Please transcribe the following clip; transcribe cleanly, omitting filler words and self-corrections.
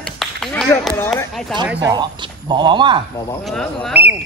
Được của nó đấy. 26. Bỏ bóng à? Bỏ bóng.